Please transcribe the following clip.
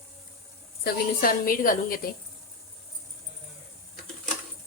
चवीनुसार मीठ घालून घेते.